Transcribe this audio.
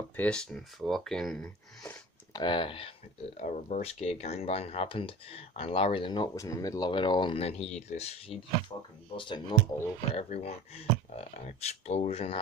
Pissed and fucking a reverse gay gangbang happened, and Larry the Nut was in the middle of it all, and then he just fucking busted nut all over everyone. An explosion.